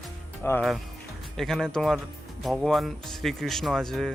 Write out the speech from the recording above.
আর এখানে তোমার ভগবান শ্রীকৃষ্ণ আছে।